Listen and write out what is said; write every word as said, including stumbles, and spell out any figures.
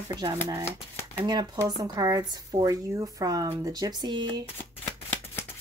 For Gemini. I'm gonna pull some cards for you from the Gypsy.